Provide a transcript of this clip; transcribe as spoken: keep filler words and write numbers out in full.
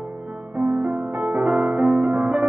(no speech)